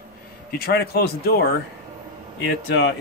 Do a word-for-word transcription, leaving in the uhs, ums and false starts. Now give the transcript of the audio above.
If you try to close the door, it, uh,